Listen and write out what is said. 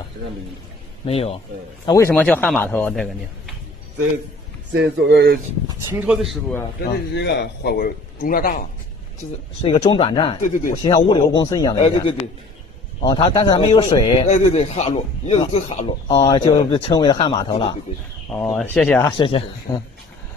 这个没有。没有。那为什么叫旱码头啊？这个地方？在这个清朝的时候啊，这里是一个货物中转站，就是是一个中转站。对对对，就像物流公司一样的。哎，对对对。哦，它但是它没有水。哎，对对，旱路，也是走旱路。哦，就被称为旱码头了。对对对。哦，谢谢啊，谢谢。